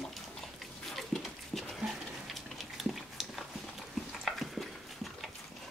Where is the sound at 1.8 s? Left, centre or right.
Centre.